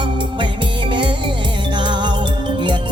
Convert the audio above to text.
ไม่มีแม้เงาเกียรติ